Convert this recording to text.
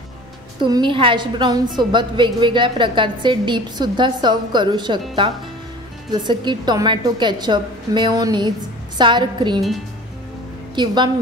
तुम्ही हॅश ब्राऊनसोबत वेगवेगळ्या प्रकारचे डीपसुद्धा सर्व करू शकता, जसं की tomato ketchup, mayonnaise, sour cream किंवा.